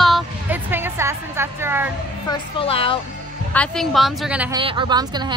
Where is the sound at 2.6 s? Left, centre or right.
Centre.